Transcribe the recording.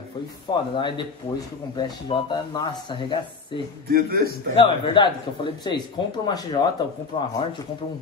Foi foda, né? Aí depois que eu comprei a XJ, nossa, arregacei. Não, é verdade que eu falei pra vocês, compra uma XJ, ou compra uma Hornet, ou compra um